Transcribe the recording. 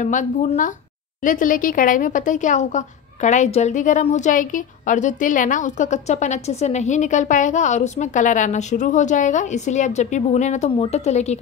मत भूनना। पतले तले की कढ़ाई में पता है क्या होगा, कढ़ाई जल्दी गर्म हो जाएगी और जो तिल है ना उसका कच्चापन अच्छे से नहीं निकल पाएगा और उसमें कलर आना शुरू हो जाएगा। इसलिए आप जब भी भूने ना तो मोटे तले की।